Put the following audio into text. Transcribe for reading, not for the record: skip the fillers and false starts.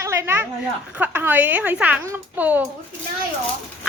เลยนะ อะไรอ่ะ หอยสังปู โอ้ยกินได้เหรอ